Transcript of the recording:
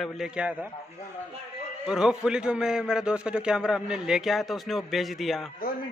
लेके आया था और होपफुली जो मैं मेरा दोस्त का जो कैमरा हमने लेके आया था उसने वो बेच दिया।